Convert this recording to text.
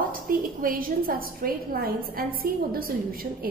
The equations as straight lines and see what the solution is.